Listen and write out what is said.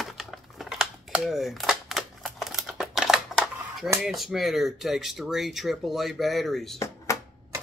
Okay. Transmitter takes 3 AAA batteries.